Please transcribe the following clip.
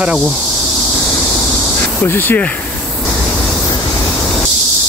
하라고. 으시시해.